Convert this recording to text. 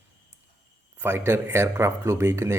Fighter എയർക്രാഫ്റ്റിൽ ഉപയോഗിക്കുന്ന.